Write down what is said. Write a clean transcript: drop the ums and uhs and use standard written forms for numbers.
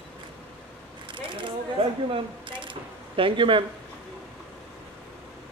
Thank you ma'am. Thank you ma'am.